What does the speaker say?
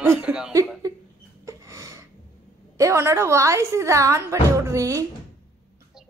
இருக்காங்க போல. ஏ, உன்னோட வாய்ஸ் இதை ஆன் பண்ணி விடுறி.